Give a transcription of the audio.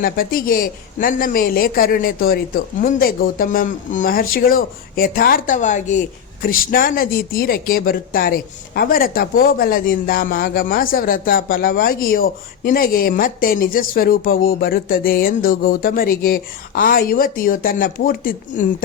ಪತಿಗೆ ನನ್ನ ಮೇಲೆ ಕರುಣೆ ತೋರಿತು. ಮುಂದೆ ಗೌತಮ ಮಹರ್ಷಿಗಳು ಯಥಾರ್ಥವಾಗಿ ಕೃಷ್ಣಾ ನದಿ ತೀರಕ್ಕೆ ಬರುತ್ತಾರೆ. ಅವರ ತಪೋಬಲದಿಂದ ಮಾಘಮಾಸ ವ್ರತ ಫಲವಾಗಿಯೋ ನಿನಗೆ ಮತ್ತೆ ನಿಜ ಸ್ವರೂಪವು ಬರುತ್ತದೆ ಎಂದು ಗೌತಮರಿಗೆ ಆ ಯುವತಿಯು ತನ್ನ ಪೂರ್ತಿ.